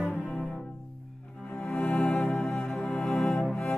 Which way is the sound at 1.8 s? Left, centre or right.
Left.